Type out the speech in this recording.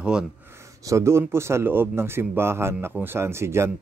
So doon po sa loob ng simbahan na kung saan si John